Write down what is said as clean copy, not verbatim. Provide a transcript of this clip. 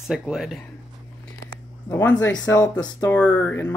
cichlid. The ones they sell at the store, in